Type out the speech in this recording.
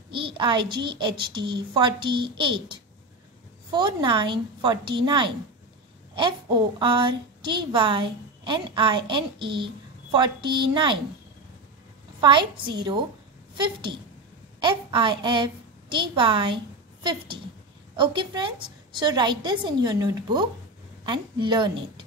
E-I-G-H-T, 48. 49, 49. F-O-R-T-Y-N-I-N-E, 49. 50, 50. F-I-F-T-Y, 50. Okay friends, so write this in your notebook and learn it.